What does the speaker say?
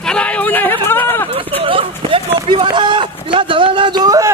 કરાયો નહીં. એ ટોપી વાળા પેલા દવા ના જોવે.